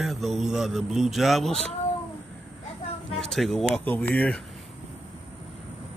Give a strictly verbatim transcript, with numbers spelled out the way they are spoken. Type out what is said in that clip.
Those are the blue Javas. Let's take a walk over here.